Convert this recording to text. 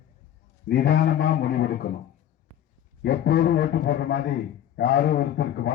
நிதானமா முடிவெடுக்கணும். எப்போதும் ஓட்டு போடுற மாதிரி யாரோ ஒருத்தருக்கு.